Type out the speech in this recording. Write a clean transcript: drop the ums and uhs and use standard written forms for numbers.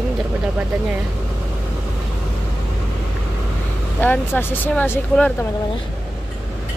Daripada badannya ya. Dan sasisnya masih keluar teman-teman ya.